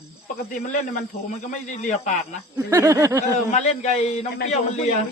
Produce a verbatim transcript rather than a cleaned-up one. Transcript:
ปกติมันเล่นในมันโถมันก็ไม่ได้เลียปากนะ เออ มาเล่นไก่น้องเปรี้ยวมันเลีย